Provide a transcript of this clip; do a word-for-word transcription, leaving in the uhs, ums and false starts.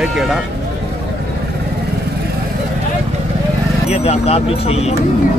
केड़ा ये दांत भी चाहिए।